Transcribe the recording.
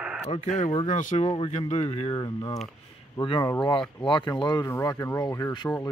Okay, we're going to see what we can do here, and we're going to lock and load and rock and roll here shortly.